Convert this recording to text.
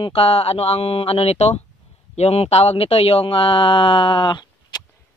Ano ang ano nito? Yung tawag nito, yung